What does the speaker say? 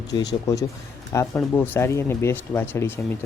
જોઈ શકો છો. આ પણ બહુ સારી અને બેસ્ટ વાછરડી છે મિત્રો.